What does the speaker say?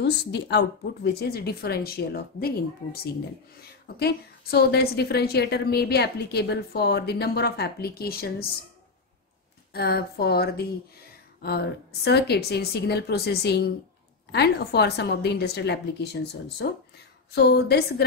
The output which is differential of the input signal. Okay, so this differentiator may be applicable for the number of applications for the circuits in signal processing and for some of the industrial applications also. So this